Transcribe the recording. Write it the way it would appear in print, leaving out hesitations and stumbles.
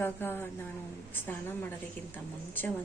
ಇವಾಗ ನಾನು ಸ್ನಾನ ಮಾಡೋದಕ್ಕಿಂತ ಮುಂಚೆ.